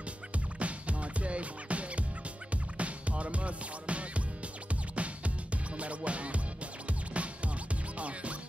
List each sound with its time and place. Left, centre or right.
0.6 s music: right